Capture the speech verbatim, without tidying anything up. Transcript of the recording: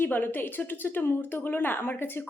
কি বলতো, এই ছোট্ট ছোট্ট মুহূর্তগুলো না আমার কাছে।